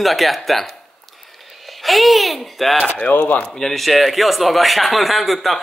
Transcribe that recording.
Mind a ketten. Én! Te, jó van, ugyanis kioszló magasságban nem tudtam.